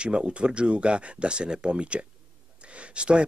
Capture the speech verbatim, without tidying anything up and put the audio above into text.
Utvrđuju ga da se ne pomiče. Stoje.